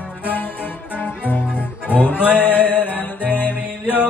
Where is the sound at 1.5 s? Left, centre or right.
Right.